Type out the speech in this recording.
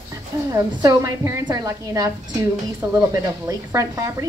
So my parents are lucky enough to lease a little bit of lakefront property.